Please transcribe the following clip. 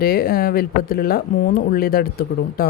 വലിപ്പത്തിലുള്ള 3 ഉള്ളി ഇതെടുത്തുക്കിടും കേട്ടോ.